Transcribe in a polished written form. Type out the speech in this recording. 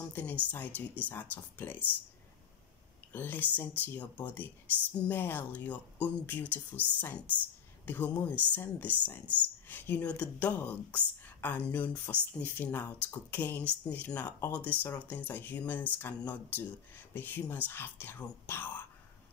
Something inside you is out of place. Listen to your body. Smell your own beautiful scents. The hormones send the scents. You know, the dogs are known for sniffing out cocaine, sniffing out all these sort of things that humans cannot do. But humans have their own power.